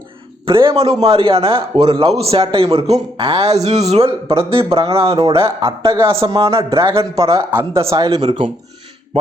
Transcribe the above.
பிரேமலு மாதிரியான ஒரு லவ் சேட்டையும் இருக்கும். ஆஸ் யூஸ்வல் பிரதீப் ரங்கநாதனோட அட்டகாசமான டிராகன் பட அந்த சாயலும் இருக்கும்.